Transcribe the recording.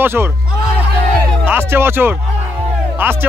বছর আসছে, বছর আসছে।